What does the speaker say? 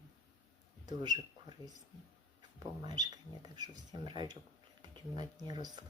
Дуже корисні в помешканні, так що всім раджу купляти кімнатні рослини.